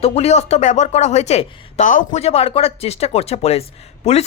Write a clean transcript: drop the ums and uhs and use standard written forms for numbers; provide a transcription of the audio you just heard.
কতগুলি অস্ত্র ব্যবহার করা হয়েছে তাও খুঁজে বার করার চেষ্টা করছে পুলিশ। পুলিশ।